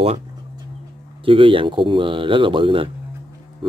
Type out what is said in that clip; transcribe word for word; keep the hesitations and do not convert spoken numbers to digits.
á, chứ cái dàn khung rất là bự nè.